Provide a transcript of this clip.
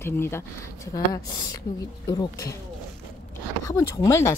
됩니다. 제가 여기 요렇게 화분 정말